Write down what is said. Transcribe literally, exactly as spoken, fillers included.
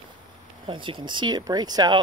As you can see, it breaks out.